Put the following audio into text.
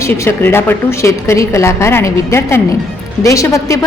शिक्षक, क्रीडापटू, शेतकरी, कलाकार आणि विद्यार्थ्यांनी देशभक्तीपर.